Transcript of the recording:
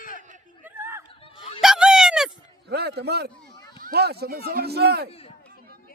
Та винес! Грайте, Марк! Паша, не заважай!